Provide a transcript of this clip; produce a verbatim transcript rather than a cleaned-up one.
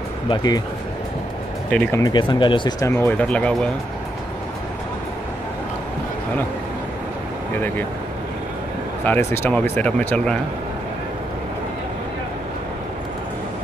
बाकी टेलीकम्युनिकेशन का जो सिस्टम है वो इधर लगा हुआ है, है ना। ये देखिए सारे सिस्टम अभी सेटअप में चल रहे हैं।